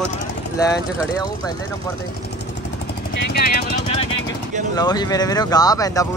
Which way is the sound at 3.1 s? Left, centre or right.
Left.